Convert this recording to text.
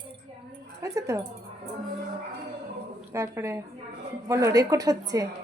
হয়েছে তো? তারপরে বলো, রেকর্ড হচ্ছে।